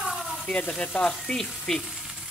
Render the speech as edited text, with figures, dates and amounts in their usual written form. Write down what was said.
Sieltä se taas piffi.